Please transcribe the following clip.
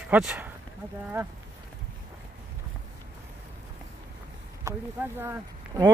가자. 가자. 멀리 가자.